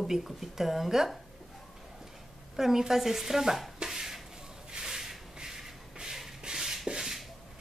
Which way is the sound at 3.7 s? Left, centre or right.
Centre.